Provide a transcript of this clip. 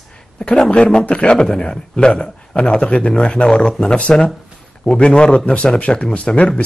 ده كلام غير منطقي أبدا يعني. لا لا، أنا أعتقد أنه إحنا ورطنا نفسنا وبنورط نفسنا بشكل مستمر.